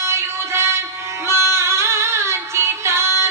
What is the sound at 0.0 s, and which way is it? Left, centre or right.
Music, right.